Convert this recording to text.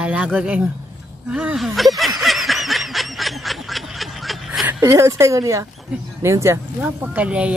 Lagot kayo. Iya, sa niya. Niyon siya. Wa pa kadaya.